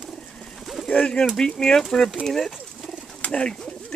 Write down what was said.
You guys are gonna beat me up for a peanut? Now.